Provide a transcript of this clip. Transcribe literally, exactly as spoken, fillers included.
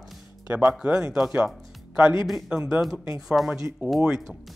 Que é bacana. Então aqui, ó, calibre andando em forma de oito.